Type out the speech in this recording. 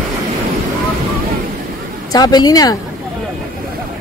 চা পেলি না?